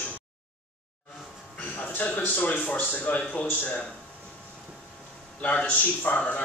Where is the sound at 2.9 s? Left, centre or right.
Left.